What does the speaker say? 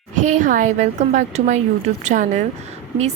Hey, hi, welcome back to my YouTube channel. Me.